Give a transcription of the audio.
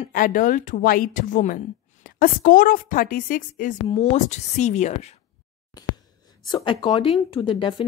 Adult white woman. A score of 36 is most severe. So according to the definition